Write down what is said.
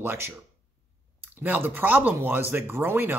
Lecture. Now, the problem was that growing